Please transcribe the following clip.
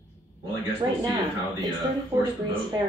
Well, I guess we'll see Right now, how the it's 34 degrees horse the boat.